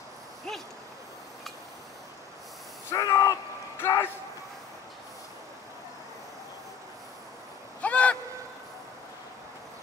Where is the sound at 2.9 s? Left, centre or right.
Left.